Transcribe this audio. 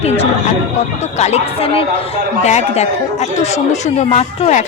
কিনছিল। আর কত কালেকশানের ব্যাগ দেখো, এত সুন্দর সুন্দর, মাত্র।